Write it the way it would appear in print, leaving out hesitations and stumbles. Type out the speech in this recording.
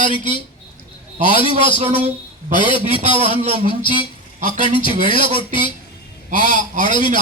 ఆదివాసులను భయభీతావహంలో ముంచి అక్కడి నుంచి వెళ్ళగొట్టి ఆ అడవిని.